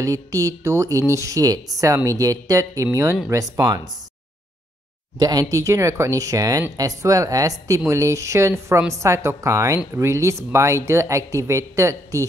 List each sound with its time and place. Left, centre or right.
0.0 s speech: right
5.2 s speech: right